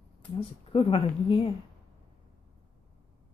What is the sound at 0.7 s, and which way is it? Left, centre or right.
Speech, left.